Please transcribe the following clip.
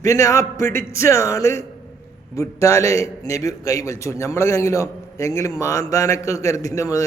പിന്നെ ആ പിടിച്ച ആള് വിട്ടാലേ നബി കൈ വലിച്ചു. നമ്മളെങ്കിലോ എങ്കിലും മാന്താനൊക്കെ കരുതി.